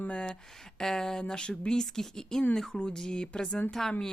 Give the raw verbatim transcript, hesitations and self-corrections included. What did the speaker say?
e, naszych bliskich i innych ludzi prezentami.